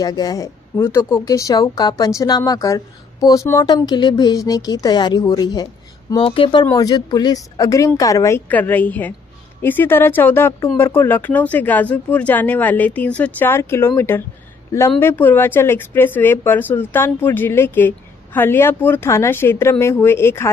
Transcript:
गया है। मृतकों के शव का पंचनामा कर पोस्टमार्टम के लिए भेजने की तैयारी हो रही है। मौके पर मौजूद पुलिस अग्रिम कार्रवाई कर रही है। इसी तरह 14 अक्टूबर को लखनऊ से गाजीपुर जाने वाले 304 किलोमीटर लंबे पूर्वांचल एक्सप्रेसवे पर सुल्तानपुर जिले के हलियापुर थाना क्षेत्र में हुए एक